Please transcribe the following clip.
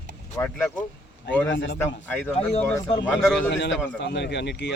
వడ్లకు bonus ఇస్తాం, 500 bonus, 100 రోజులు ఇస్తాం. అందరికి అన్నిటికీ.